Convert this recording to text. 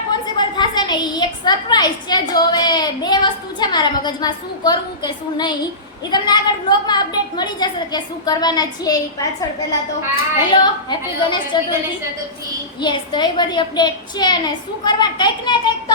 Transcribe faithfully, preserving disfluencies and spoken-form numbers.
Possible થશે ને એ એક સરપ્રાઈઝ છે. જો હવે બે વસ્તુ છે મારા મગજમાં, શું કરવું કે શું નહીં, એ તમને આગળ બ્લોગમાં અપડેટ મળી જશે કે શું કરવાના છીએ એ પાછળ. પહેલા તો hello, happy Ganesh Chaturthi. Yes, તો એ બધી અપડેટ છે અને શું કરવા કંઈક ને કંઈક તો.